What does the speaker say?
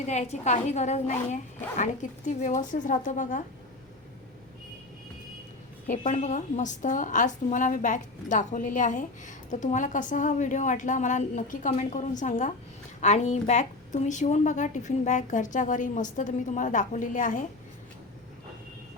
द्यायची काही गरज नाही आहे आणि किती व्यवस्थित राहतो बघा. हे पण बघा मस्त. आज तुम्हाला मी बॅग दाखवलेली आहे, तर तुम्हाला कसा हा व्हिडिओ वाटला मला नक्की कमेंट करून सांगा. आणि बॅग तुम्ही शिवून बघा, टिफिन बॅग घरच्या घरी मस्त मी तुम्हाला दाखवलेली आहे.